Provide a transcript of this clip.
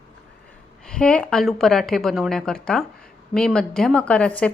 हे आलू पराठे बनवण्याकरता मी मध्यम आकाराचे.